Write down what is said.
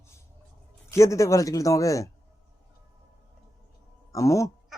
কে দিতে পারে চিকলি তোমাকে? আম্মু?